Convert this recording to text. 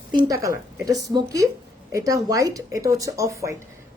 তিনটা কালার, এটা স্মোকি, এটা হোয়াইট, এটা হচ্ছে অফ হোয়াইট।